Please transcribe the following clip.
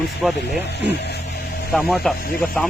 ಗಮನಿಸ್ಬೋದು ಇಲ್ಲಿ ಟೊಮೊಟೊ ಈಗ.